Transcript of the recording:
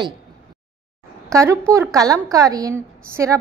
கருப்பூர் கலம்காரியின் சிறப்பு.